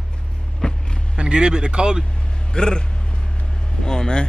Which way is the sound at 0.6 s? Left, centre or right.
Left.